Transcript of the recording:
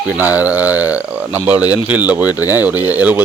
இப்போ நான் நம்மளோட என்ஃபீல்டில் போயிட்டுருக்கேன். ஒரு 70.